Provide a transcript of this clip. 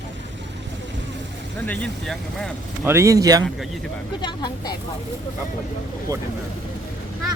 นั่นได้ยินเสียงกันมาก อ๋อได้ยินเสียง ก็20 บาท คือจังถังแตกบอก ครับผมโคตรเห็นมา